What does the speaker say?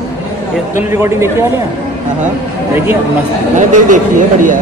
ये तुमने रिकॉर्डिंग देखी वाली है? हाँ। देखिए मस्त। मैंने देखी है, बढ़िया।